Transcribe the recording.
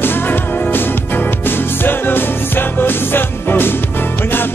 Semut, semut, semut, mengapa?